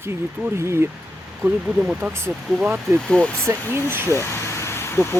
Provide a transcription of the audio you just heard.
Літургії, коли будемо так святкувати, то все інше допоможе.